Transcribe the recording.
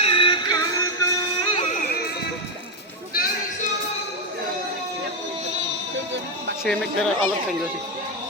Şu yemekleri alırken gördük.